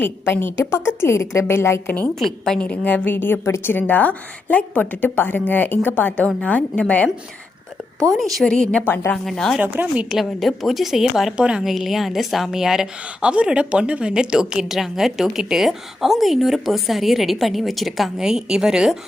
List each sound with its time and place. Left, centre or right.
0.0 s a woman's voice: left
2.1 s a woman's voice: centre; by 3.4 s left
3.4 s a woman's voice: left
3.8 s a woman's voice: left
8.1 s a woman's voice: centre
8.4 s a woman's voice: centre
9.6 s speech: right
10.2 s a woman's voice: centre